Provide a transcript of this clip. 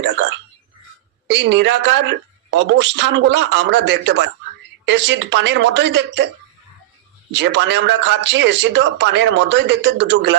নিরাকার। এই নিরাকার অবস্থানগুলো আমরা দেখতে পাই। অ্যাসিড পানির মতোই দেখতে, যে পানি আমরা খাচ্ছি অ্যাসিডও পানির মতোই দেখতে, দুটো গ্লাস।